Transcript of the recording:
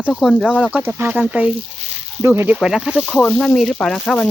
ทุกคนแล้วเราก็จะพากันไป ดูเห็ดดีกว่านะคะ ทุกคนว่ามีหรือเปล่านะคะวัน